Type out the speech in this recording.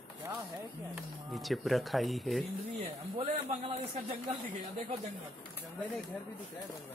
क्या है क्या? नीचे पूरा खाई है। सीनरी है, हम बोले ना बांग्लादेश का जंगल दिखेगा, देखो जंगल। नहीं, घर भी दिख रहा है।